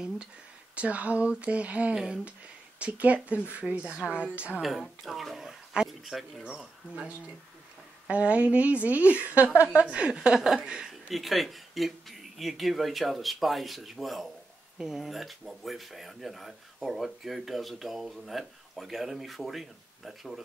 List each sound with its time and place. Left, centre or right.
0.7 s speech: centre
2.0 s speech: centre
2.8 s a woman's voice: centre
4.6 s speech: centre
6.5 s speech: centre
8.1 s a woman's voice: centre
9.5 s a woman's voice: left
9.8 s speech: centre